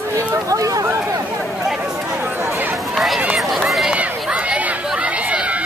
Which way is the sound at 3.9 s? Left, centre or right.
Right.